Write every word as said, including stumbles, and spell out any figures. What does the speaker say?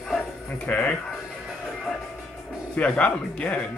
Okay. See, I got him again.